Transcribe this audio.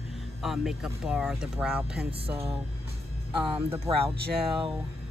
Makeup bar, the brow pencil, the brow gel.